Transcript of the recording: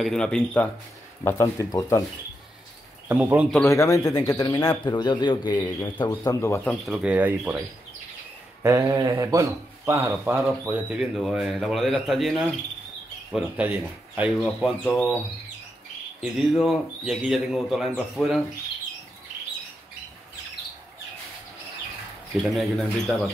Que tiene una pinta bastante importante. Es muy pronto, lógicamente, tienen que terminar, pero ya os digo que me está gustando bastante lo que hay por ahí. Bueno, pájaros, pues ya estoy viendo. La voladera está llena. Bueno, está llena. Hay unos cuantos individuos y aquí ya tengo todas las hembras fuera. Que también hay una hembrita.